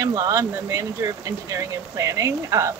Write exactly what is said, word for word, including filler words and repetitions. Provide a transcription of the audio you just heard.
Law. I'm the manager of engineering and planning uh,